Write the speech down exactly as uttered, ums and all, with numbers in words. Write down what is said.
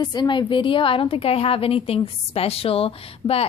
In my video, I don't think I have anything special, but